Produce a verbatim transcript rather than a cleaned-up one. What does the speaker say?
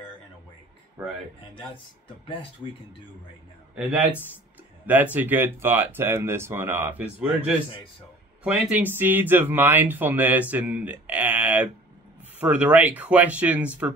And awake. Right. And that's the best we can do right now. And that's that's a good thought to end this one off, is we're just so. planting seeds of mindfulness and uh, for the right questions for